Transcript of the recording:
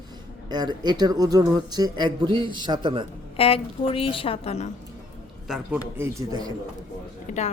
আর এটার ওজন হচ্ছে 1 ভরি 7 আনা। 1 ভরি 7 আনা। তারপর এই যে দেখেন, এটা।